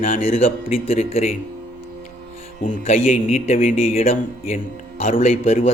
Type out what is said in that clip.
நான் இறுகப் பிடித்திருக்கிறேன். உன் கையை நீட்ட வேண்டிய இடம் என் அருளை பெறுவ.